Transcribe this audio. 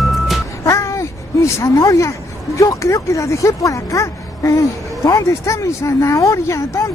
Ay, mi zanahoria. Yo creo que la dejé por acá. ¿Dónde está mi zanahoria? ¿Dónde?